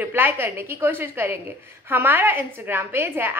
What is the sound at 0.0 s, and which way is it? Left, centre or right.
A woman's voice, right.